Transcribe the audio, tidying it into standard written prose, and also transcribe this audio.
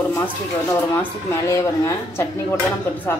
ஒரு மாதத்துக்கு வரும், ஒரு மாதத்துக்கு மேலேயே வருங்க. சட்னி கூட தான் நம்ம தொட்டு சாப்பிட.